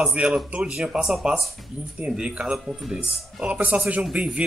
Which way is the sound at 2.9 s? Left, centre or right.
Right.